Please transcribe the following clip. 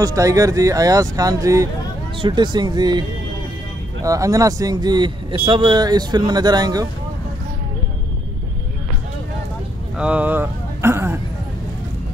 Tiger जी, अयाज खान जी, स्वीटी सिंह जी, अंजना सिंह जी, ये सब इस फिल्म में नजर आएंगे।